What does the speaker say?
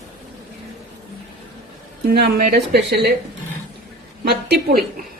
ഇന്ന് അമ്മയുടെ സ്പെഷ്യല് മത്തിപ്പുളി.